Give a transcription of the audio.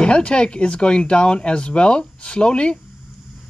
Heltec is going down as well, slowly.